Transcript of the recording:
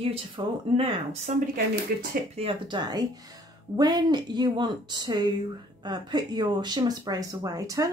Beautiful. Now, somebody gave me a good tip the other day. When you want to put your shimmer sprays away, turn